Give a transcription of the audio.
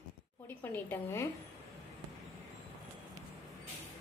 பொடி பண்ணிட்டேங்க.